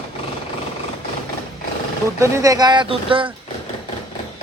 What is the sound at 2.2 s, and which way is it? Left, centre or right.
Speech, centre.